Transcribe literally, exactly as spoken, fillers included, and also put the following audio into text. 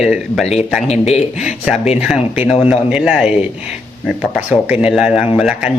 Balitang hindi, sabi ng pinuno nila eh, papasukin nila ng Malacanang.